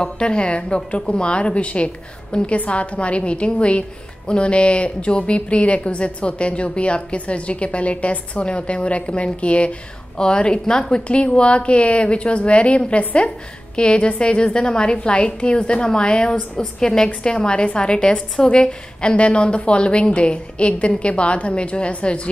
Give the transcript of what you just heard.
Doctor हैं, doctor Kumar Abhishek, उनके साथ हमारी मीटिंग हुई। उन्होंने जो भी प्री रिक्विजिट्स होते हैं, जो भी आपके सर्जरी के पहले टेस्ट्स होने होते हैं, वो रेकमेंड किए और इतना क्विकली हुआ कि which was very impressive कि जैसे जिस दिन हमारी फ़्लाइट थी उस दिन हम आए हैं, उसके नेक्स्ट डे हमारे सारे टेस्ट्स हो गए and then on the following day, एक दिन के बाद हमें जो है सर्जरी।